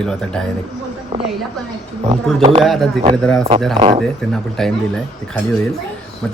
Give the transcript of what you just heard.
गेलो आता डायरेक्ट. अंकुर जाऊया आता तिकडे. जरा सध्या राहतात ते, त्यांना आपण टाइम दिलाय, ते खाली होईल मग.